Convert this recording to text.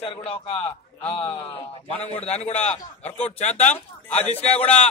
కూడా ఒక మనం కూడా దాన్ని కూడా వర్కౌట్ చేద్దాం. ఆ దిశగా కూడా.